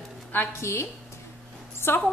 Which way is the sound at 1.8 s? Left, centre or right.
Left.